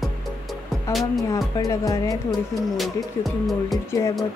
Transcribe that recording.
अब हम यहाँ पर लगा रहे हैं थोड़ी सी मोल्डेड, क्योंकि मोल्डेड जो है बहुत